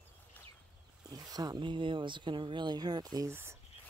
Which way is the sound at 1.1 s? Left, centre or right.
Centre.